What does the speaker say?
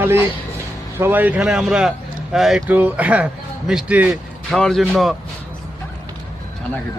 মালিক সবাই এখানে আমরা একটু মিষ্টি খাওয়ার জন্য।